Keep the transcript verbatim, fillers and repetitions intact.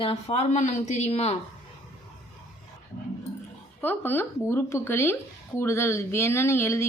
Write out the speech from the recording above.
Formula நமக்கு தெரியுமா? இப்போ பாருங்க, உறுப்புகளின் கூடுதல் வேணும்னு எழுதி.